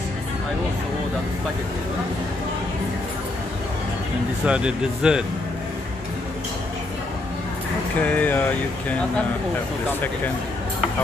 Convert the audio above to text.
I also ordered spaghetti. And these are the dessert. Okay, you can have the second.